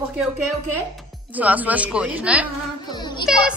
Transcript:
Porque o quê? O quê? São as suas cores, né?